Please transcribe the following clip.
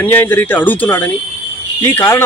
అన్యాయం జరిగితే అడుగుతున్నాడని ఈ కారణం.